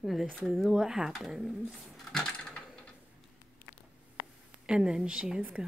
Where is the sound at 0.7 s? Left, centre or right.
Centre.